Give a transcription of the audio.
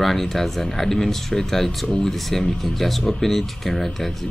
Run it as an administrator, it's all the same. You can just open it, you can write as